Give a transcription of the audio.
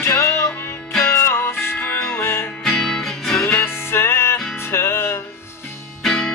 Don't go screwing solicitors.